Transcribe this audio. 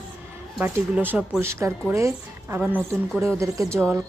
বাটিগুলো সব পরিষ্কার করে আবার নতুন করে ওদেরকে জল।